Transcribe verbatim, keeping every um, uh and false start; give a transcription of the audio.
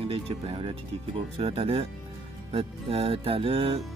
ได้จะแปลว่าที่ที่บอกเสือแต่ละ แต่ละ。